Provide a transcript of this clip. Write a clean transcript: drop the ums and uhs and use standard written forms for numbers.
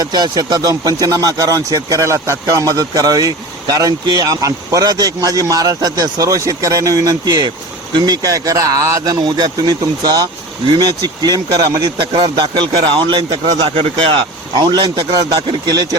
शेतात जाऊन पंचनामा करावा आणि शेतकऱ्याला तात्काळ मदत करावी. कारण की आणि परत एक माझी महाराष्ट्रातल्या सर्व शेतकऱ्यांना विनंती आहे, तुम्ही काय करा, आज आणि उद्या तुम्ही तुमचा विम्याची क्लेम करा, म्हणजे तक्रार दाखल करा, ऑनलाईन तक्रार दाखल करा. ऑनलाईन तक्रार दाखल केल्याच्या.